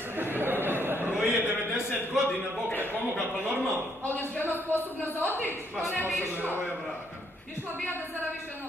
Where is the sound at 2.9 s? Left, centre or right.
Right.